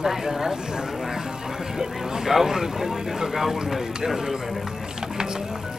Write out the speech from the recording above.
Cada uno, cada uno ahí.